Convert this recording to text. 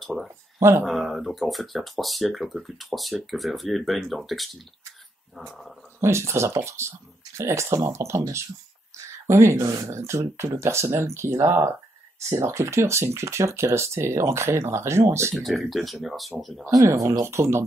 Voilà. Donc en fait, il y a 3 siècles, un peu plus de 3 siècles, que Verviers baigne dans le textile. Oui, c'est très important ça. C'est extrêmement important, bien sûr. Oui, tout le personnel qui est là, c'est leur culture, c'est une culture qui est restée ancrée dans la région ici. Et qui est héritée de génération en génération. Oui, on le retrouve dans